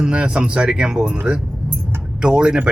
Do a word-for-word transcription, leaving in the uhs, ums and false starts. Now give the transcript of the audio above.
ഇന്ന് സംസാരിക്കാൻ പോകുന്നത് ടോളിനെ.